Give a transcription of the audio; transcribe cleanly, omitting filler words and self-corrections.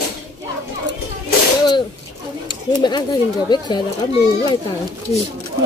Nhưng mà ăn ra thì biết chè là cá mù lại tả.